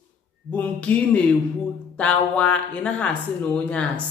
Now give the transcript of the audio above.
Bụ nke ị na-ekwu tawa, ị naghị asị na onye asị.